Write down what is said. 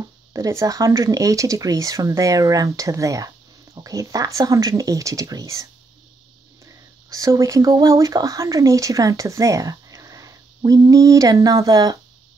that it's 180 degrees from there round to there. Okay, that's 180 degrees. So we can go, well, we've got 180 round to there. We need another